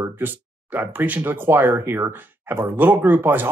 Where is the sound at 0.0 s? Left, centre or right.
Right.